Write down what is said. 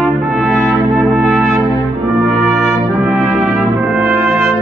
(no speech)